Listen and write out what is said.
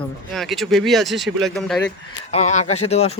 কিছু বেবি আছে, সেগুলো একদম ডাইরেক্ট আকাশে দেওয়া।